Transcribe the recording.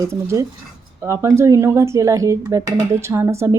म्हणजे आपण जो इनो घातलेला आहे बॅटरमध्ये छान असा.